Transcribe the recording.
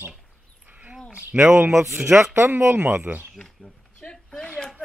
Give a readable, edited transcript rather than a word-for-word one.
Ne olmadı? Sıcaktan mı olmadı? Çıktı yaprak.